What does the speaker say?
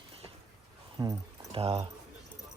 Da.